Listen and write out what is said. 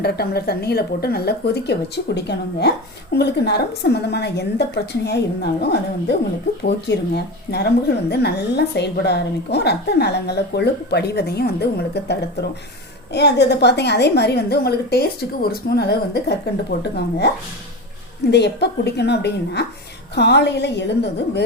1.5 tumbler தண்ணியில் போட்டு நல்லா கொதிக்க வச்சு குடிக்கணுங்க. உங்களுக்கு நரம்பு சம்மந்தமான எந்த பிரச்சனையாக இருந்தாலும் அதை வந்து உங்களுக்கு போக்கிருங்க. நரம்புகள் வந்து நல்லா செயல்பட ஆரம்பிக்கும். ரத்த நாளங்களை கொழுப்பு படிவதையும் வந்து உங்களுக்கு தடுத்துரும். அதை பார்த்தீங்க. அதே மாதிரி வந்து உங்களுக்கு டேஸ்ட்டுக்கு ஒரு ஸ்பூன் அளவு வந்து கற்கண்டு போட்டுக்கோங்க. இதை எப்போ குடிக்கணும் அப்படின்னா காலையில் எழுந்ததும்.